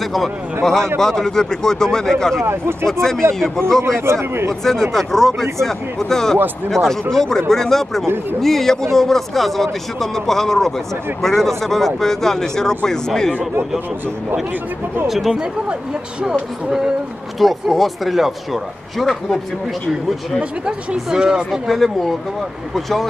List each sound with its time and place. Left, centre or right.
0.0 s a man's voice: centre
2.4 s speech: right
2.9 s speech: centre
3.8 s a man's voice: right
4.9 s speech: centre
15.0 s speech: centre
17.4 s speech: centre
20.3 s speech: centre
21.5 s speech: centre